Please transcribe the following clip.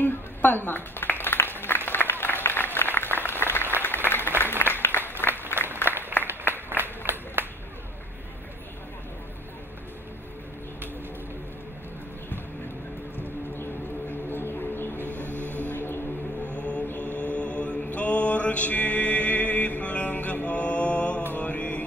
Palma. Întorc și plâng.